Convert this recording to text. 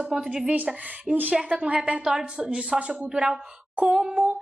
Ponto de vista, enxerta com o repertório de sociocultural. Como